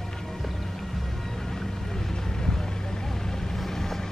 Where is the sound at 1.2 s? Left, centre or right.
Centre.